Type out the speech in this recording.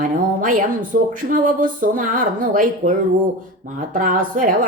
മനോമയം സൂക്ഷ്മവപുസ്സുമാർന്നു കൈക്കൊള്ളൂ. മാത്രാസ്വര.